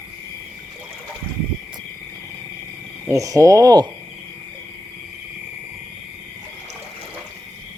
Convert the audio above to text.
โอ้โห